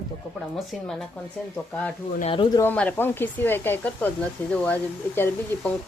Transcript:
તો કપડાં મશીનમાં નાખવાનું છે ને તો કાઢવું. અને આ રુદ્ર અમારે પંખી સિવાય કાંઈ કરતો જ નથી. જો આજે અત્યારે બીજી પંખો.